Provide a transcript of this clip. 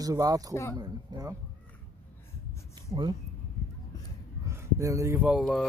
Is een water in, ja. Hoi. Nee, in ieder geval.